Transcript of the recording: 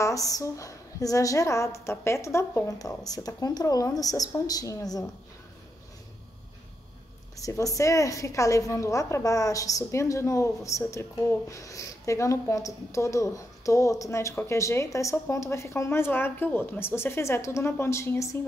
Laço exagerado, tá perto da ponta, ó. Você tá controlando os seus pontinhos, ó. Se você ficar levando lá pra baixo, subindo de novo o seu tricô, pegando o ponto todo torto, né, de qualquer jeito, aí seu ponto vai ficar um mais largo que o outro. Mas se você fizer tudo na pontinha assim,